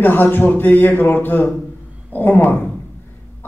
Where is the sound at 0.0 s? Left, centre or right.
Left.